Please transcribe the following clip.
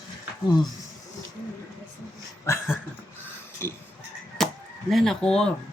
Nana ko.